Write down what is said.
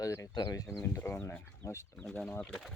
જ રહેતા હોય છે મિત્રો. અને મસ્ત મજાનો આપણે.